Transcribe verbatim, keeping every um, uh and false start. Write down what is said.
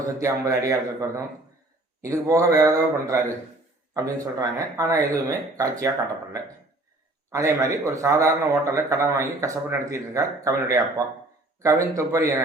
சுற்றி ஐம்பது அடியாள் இருக்கிறதும், இதுக்கு போக வேறு ஏதோ பண்ணுறாரு அப்படின்னு சொல்கிறாங்க. ஆனால் எதுவுமே காட்சியாக காட்டப்படல. அதே மாதிரி ஒரு சாதாரண ஹோட்டலில் கடன் வாங்கி கஷ்டப்பட்டு நடத்திட்டு இருக்கார் கவினுடைய அப்பா. கவின் துப்பறி.